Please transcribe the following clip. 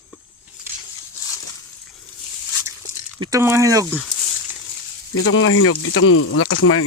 Itong mga hinog. Itong mga hinog, itong lakas kumain.